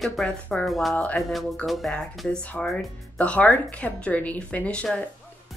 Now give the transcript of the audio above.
A breath for a while and then we'll go back. The hard kept journey. Finish up.